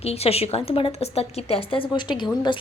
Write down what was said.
की शशिकांत म्हणत असतात की त्याच त्याच गोष्टी घेऊन बसला.